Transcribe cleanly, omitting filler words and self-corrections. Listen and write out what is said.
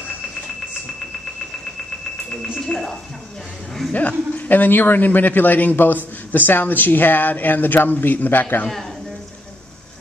You should turn that off. Yeah, I know. Yeah. And then you were manipulating both the sound that she had and the drum beat in the background. Yeah, and there was different.